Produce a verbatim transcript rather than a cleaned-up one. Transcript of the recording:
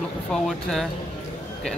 Looking forward to getting.